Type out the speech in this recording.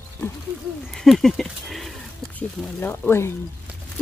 สิหัวเราะเว้ย